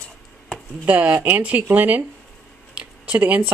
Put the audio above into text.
The antique linen to the inside.